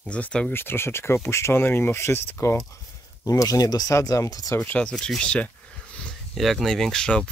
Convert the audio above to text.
Został już troszeczkę opuszczony mimo wszystko. Mimo że nie dosadzam, to cały czas oczywiście jak największa